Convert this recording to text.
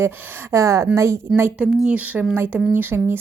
Найтемнішим.